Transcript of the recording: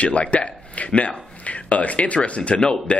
Shit like that. Now, it's interesting to note that